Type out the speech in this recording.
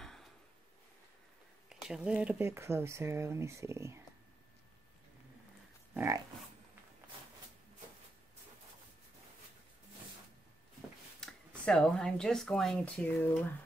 Get you a little bit closer. Let me see. All right. So I'm just going to